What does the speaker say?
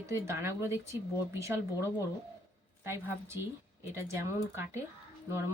তো এই দানাগুলো দেখছি বিশাল বড় বড়, তাই ভাবছি এটা যেমন কাটে নর্মাল।